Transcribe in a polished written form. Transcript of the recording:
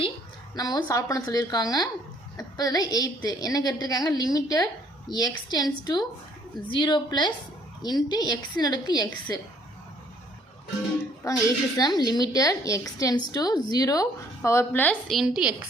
நம்ம வந்து சால்வ் பண்ண சொல்லியிருக்காங்க. இப்போ இதில் எயித்து என்ன கேட்டிருக்காங்க? Limit x tends to 0 plus into x அடுக்கு எக்ஸு. பாருங்க, eighth sum, limit x tends to 0 power plus into x.